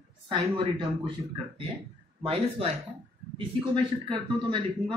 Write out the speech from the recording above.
Sign वाली term को shift करते हैं, माइनस वाई है, इसी को मैं शिफ्ट करता हूँ तो मैं लिखूंगा।